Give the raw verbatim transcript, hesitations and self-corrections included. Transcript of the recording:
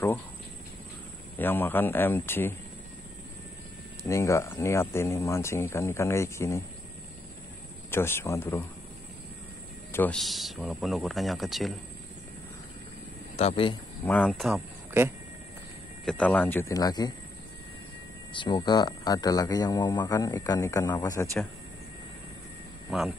Bro, yang makan M G. Ini enggak niat ini mancing ikan-ikan kayak gini. Jos banget bro, jos, walaupun ukurannya kecil tapi mantap. Oke, kita lanjutin lagi. Semoga ada lagi yang mau makan ikan-ikan apa saja. Mantap.